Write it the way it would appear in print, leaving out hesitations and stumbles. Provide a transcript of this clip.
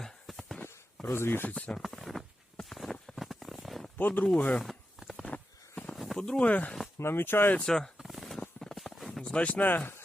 Розрішиться. По-друге, намічається значне.